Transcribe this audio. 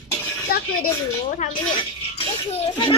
ก็คือเดี๋ยวหนูทำเนี่ยก็คือถ้า